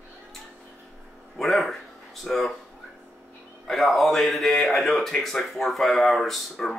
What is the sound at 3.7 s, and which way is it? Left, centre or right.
Speech, centre.